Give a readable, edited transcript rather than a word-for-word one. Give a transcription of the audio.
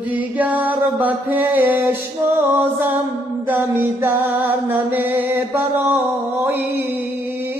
دیگر به پیشوازم دمی در نمی برایی.